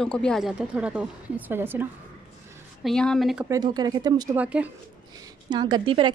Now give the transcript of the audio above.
को भी आ जाता है थोड़ा, तो इस वजह से ना। और यहाँ मैंने कपड़े धो के रखे थे मुज्तबा के, यहाँ गद्दी पे रखे।